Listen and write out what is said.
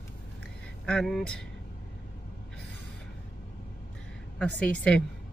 And I'll see you soon.